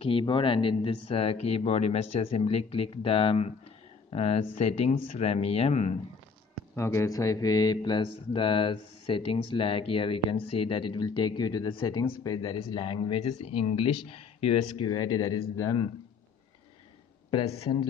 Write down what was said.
Keyboard, and in this keyboard you must just simply click the settings from here. Okay, so if we plus the settings like here, you can see that it will take you to the settings page, that is languages, English, US QWERTY, that is the present.